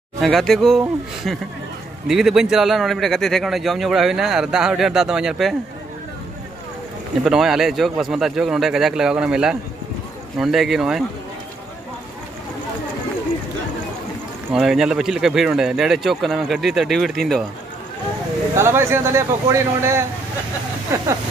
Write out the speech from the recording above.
ᱜᱟᱛᱮ ᱠᱚ ᱫᱤᱵᱤ ᱫᱚ ᱵᱟᱹᱧ ᱪᱟᱞᱟᱣ ᱞᱮᱱᱟ, ᱱᱚᱰᱮ ᱢᱤᱫᱴᱮᱱ ᱜᱟᱛᱮ ᱛᱟᱦᱮᱸ ᱠᱟᱱᱟ, ᱚᱸᱰᱮ ᱡᱚᱢ ᱧᱩ ᱵᱟᱲᱟ ᱦᱩᱭᱱᱟ᱾ ᱟᱨ ᱫᱟᱜ ᱦᱚᱸ ᱟᱹᱰᱤ ᱟᱸᱴ ᱫᱟᱜ ᱫᱚ ᱧᱮᱞ ᱯᱮ᱾ ᱧᱮᱞ ᱯᱮ ᱱᱚᱜᱼᱚᱭ ᱟᱞᱮᱭᱟᱜ ᱪᱚᱠ, ᱵᱟᱥᱢᱟᱛᱟ ᱪᱚᱠ, ᱱᱚᱰᱮ ᱠᱟᱡᱟᱠ ᱞᱟᱜᱟᱣ ᱠᱟᱱᱟ ᱢᱮᱞᱟ᱾ ᱱᱚᱰᱮ ᱜᱮ ᱱᱚᱜᱼᱚᱭ᱾ ᱱᱚᱰᱮ ᱧᱮᱞ ᱫᱟᱯᱮ ᱪᱮᱫ ᱞᱮᱠᱟ ᱵᱷᱤᱲ ᱱᱚᱰᱮ, ᱰᱮᱲᱮ ᱪᱚᱠ ᱠᱟᱱᱟ, ᱢᱮᱱᱠᱷᱟᱱ ᱟᱹᱰᱤ ᱛᱮ ᱟᱹᱰᱤ ᱵᱷᱤᱲ ᱛᱤᱦᱤᱧ ᱫᱚ᱾ ᱛᱟᱞᱟ ᱵᱟᱭ ᱥᱮᱱ ᱫᱟᱲᱮᱭᱟᱜ ᱯᱚᱠᱚᱲᱤ ᱱᱚᱰᱮ᱾